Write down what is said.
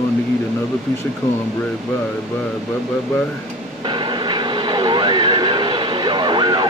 To eat another piece of cornbread. Bye, bye, bye, bye, bye. With no.